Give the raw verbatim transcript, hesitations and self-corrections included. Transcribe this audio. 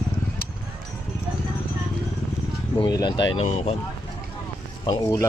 Bumili lang tayo ng kwan, pang-ulam.